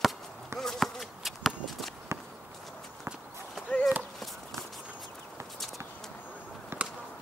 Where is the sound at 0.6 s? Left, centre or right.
Centre.